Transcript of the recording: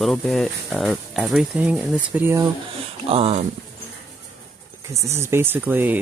Little bit of everything in this video, because this is basically